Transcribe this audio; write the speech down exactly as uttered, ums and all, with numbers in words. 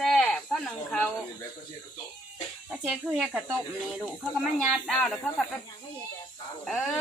ซ่บเขาหนึ่งเขา ก็เชคือเฮ็ดข้าวต้มนี่ลูกเขาก็มายัดเอาแล้วเขาก็ไป เออ